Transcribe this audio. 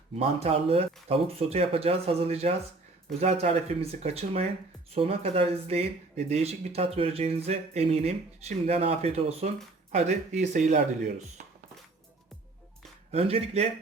Mantarlı tavuk sote yapacağız, hazırlayacağız. Özel tarifimizi kaçırmayın. Sonuna kadar izleyin ve değişik bir tat göreceğinize eminim. Şimdiden afiyet olsun. Hadi iyi seyirler diliyoruz. Öncelikle